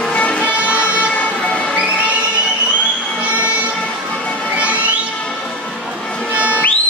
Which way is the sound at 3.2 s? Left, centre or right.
Right.